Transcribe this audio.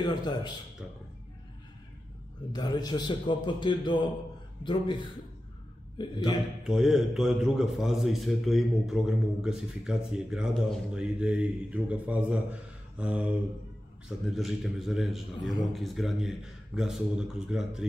Artaješa. Tako je. Da li će se kopati do drugih? Da, to je druga faza i sve to ima u programu gasifikacije grada, onda ide i druga faza, sad ne držite me za reč, da li je rok izgradnje gasovoda kroz grad 3